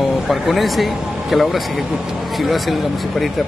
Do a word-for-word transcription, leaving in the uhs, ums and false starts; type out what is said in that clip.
Parconense que la obra se ejecute, si lo hace la municipalidad.